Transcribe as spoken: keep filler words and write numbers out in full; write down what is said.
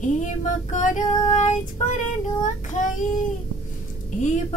ଏ ମକର eyes ପରେ ନୂଆଖାଇ। ଏ।